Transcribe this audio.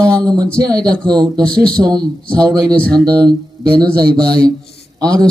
आङो मोनसे आयदाखौ दसे सम सावरायनो सानदों, बेनो जाहैबाय आर'ज।